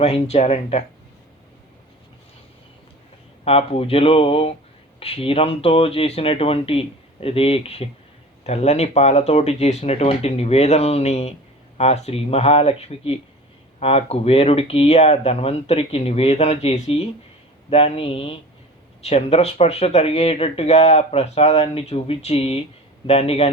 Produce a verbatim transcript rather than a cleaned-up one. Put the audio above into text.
నిర్వహించాలంట. ఆ పూజలో క్షీరంతో చేసినటువంటి, అదే తెల్లని పాలతోటి చేసినటువంటి నివేదనల్ని ఆ శ్రీ మహాలక్ష్మికి, ఆ కుబేరుడికి, ఆ ధన్వంతరికి నివేదన చేసి దాన్ని చంద్రస్పర్శ తరిగేటట్టుగా ప్రసాదాన్ని చూపించి దాన్ని కానీ.